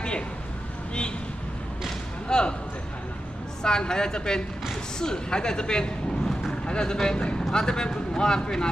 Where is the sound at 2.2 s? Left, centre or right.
Left.